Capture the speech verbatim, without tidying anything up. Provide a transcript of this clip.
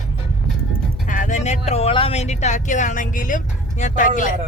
അതെന്നെ ട്രോളാൻ വേണ്ടിട്ടാക്കിയതാണെങ്കിലും ഞാൻ തകില.